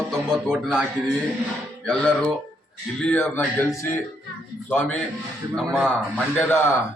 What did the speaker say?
99 ಓಟನ್ನ ಹಾಕಿದೀವಿ. ಎಲ್ಲರೂ ಇಲ್ಲಿಯವ್ರನ್ನ ಗೆಲ್ಲಿಸಿ ಸ್ವಾಮಿ, ನಮ್ಮ ಮಂಡ್ಯದ.